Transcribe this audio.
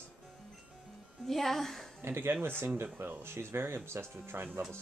Yeah. And again with Cyndaquil, she's very obsessed with trying to level